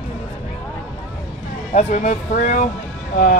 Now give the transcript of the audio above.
As we move through,